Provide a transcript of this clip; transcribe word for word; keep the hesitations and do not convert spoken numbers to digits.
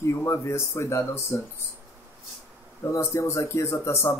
Que uma vez foi dada aos santos. Então nós temos aqui a exortação.